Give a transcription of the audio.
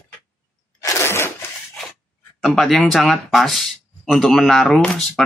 Tempat yang sangat pas untuk menaruh.